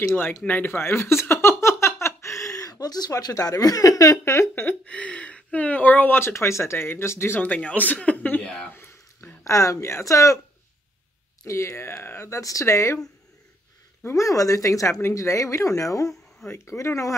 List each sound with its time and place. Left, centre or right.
0.5 s speech: left
1.6 s a sound: left
3.3 s speech: left
4.2 s speech: left
4.8 s speech: centre; by 7.4 s left
7.4 s speech: left
9.4 s speech: left
11.4 s speech: left
12.3 s speech: left
14.0 s speech: left